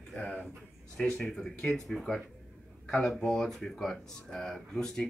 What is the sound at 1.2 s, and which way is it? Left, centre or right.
Speech, centre.